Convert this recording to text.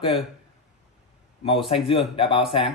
Màu xanh dương đã báo sáng.